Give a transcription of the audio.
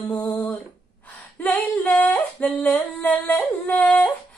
Amor. Le, le, le, le, le, le, le.